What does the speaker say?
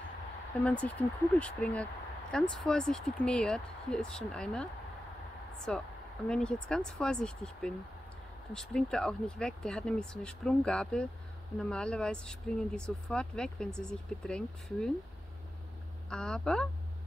Wenn man sich dem Kugelspringer ganz vorsichtig nähert, hier ist schon einer. So, und wenn ich jetzt ganz vorsichtig bin, dann springt er auch nicht weg. Der hat nämlich so eine Sprunggabel und normalerweise springen die sofort weg, wenn sie sich bedrängt fühlen. Aber